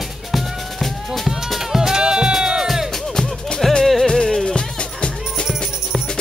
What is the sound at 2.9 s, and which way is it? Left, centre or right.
Music, centre.